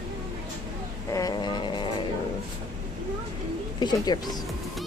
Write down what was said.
And fish and chips.